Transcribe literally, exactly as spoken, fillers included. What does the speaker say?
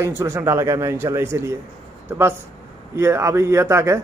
Insulation डालेगा मैं इंशाल्लाह, इसीलिए। तो बस ये अभी ये तक है।